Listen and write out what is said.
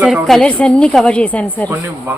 Colours అన్ని cover చేశాను sir. కొన్ని.